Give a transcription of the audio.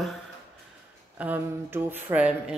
door frame.